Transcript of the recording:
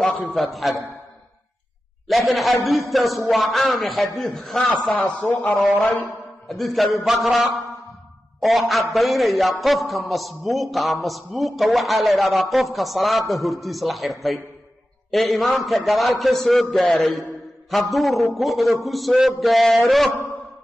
Akrin faatixada. Laakiin xadiidtaas waa caami, xadiid khaasaha soo arooray, xadiidka Abibakra oo caddaynaya qofka masbuuqa ah. Masbuuqa waxaa la yidhahdaa qofka salaada hortiis la xirtay ee imaamka gadaal ka soo gaaray, hadduu rukuucda ku soo gaaro.